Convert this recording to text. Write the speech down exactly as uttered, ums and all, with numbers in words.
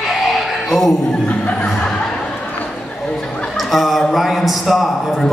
Oh. Uh, Ryan Stott, everybody.